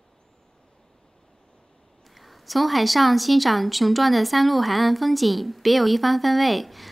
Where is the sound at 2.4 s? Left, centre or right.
Centre.